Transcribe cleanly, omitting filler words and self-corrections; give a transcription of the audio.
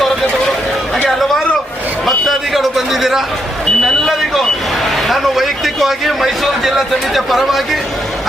ವರ್ಗದವರು, ಹಾಗೆ ಹಲವಾರು ಭಕ್ತಾದಿಗಳು ಬಂದಿದ್ದೀರಾ. ನಿಮ್ಮೆಲ್ಲರಿಗೂ ನಾನು ವೈಯಕ್ತಿಕವಾಗಿ ಮೈಸೂರು ಜಿಲ್ಲಾ ಸಮಿತಿಯ ಪರವಾಗಿ.